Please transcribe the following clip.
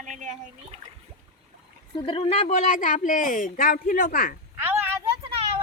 आलेले आहे मी. सुधरून ना बोलायचं आपले गावठी लोक. अहो, आजच ना.